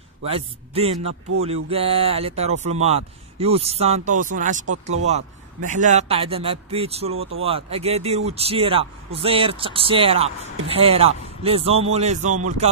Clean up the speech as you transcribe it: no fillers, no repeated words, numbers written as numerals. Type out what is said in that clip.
وعز الدين نابولي وكاع اللي طيروا في الماط، يوسف سانطوس ونعشقوا الطلواط، محلا قاعدة مع بيتش والوطواط، اكادير وتشيره وزير التقشيره بحيرة، les hommes les hommes.